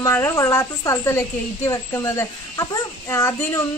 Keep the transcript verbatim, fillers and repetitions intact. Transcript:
മഴ കൊള്ളാത്ത സ്ഥലത്തല്ലേ കയറ്റി വെക്കുന്നത്. അപ്പൊ അതിനൊന്നും.